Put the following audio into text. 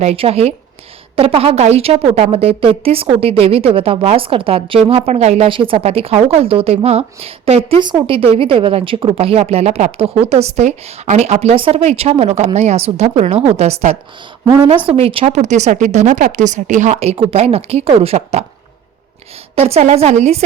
करायची आहे. तर पहा, गायीच्या पोटामध्ये 33 कोटी देवी देवता वास करतात. जेव्हा आपण गायीला अशी चपाती खाऊ घालतो तेव्हा 33 कोटी देवी देवतांची कृपाही आपल्याला प्राप्त होत असते आणि आपल्या सर्व इच्छा मनोकामना यासुद्धा पूर्ण होत असतात. म्हणूनच तुम्ही इच्छापूर्तीसाठी, धनप्राप्तीसाठी हा एक उपाय नक्की करू शकता. तर चला, झालेली.